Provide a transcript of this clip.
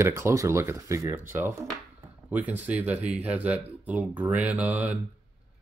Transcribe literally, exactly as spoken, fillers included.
Get a closer look at the figure himself. We can see that he has that little grin on.